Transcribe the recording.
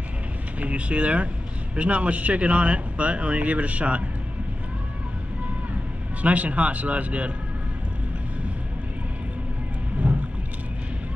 As you see there, there's not much chicken on it, but I'm gonna give it a shot. It's nice and hot, so that's good.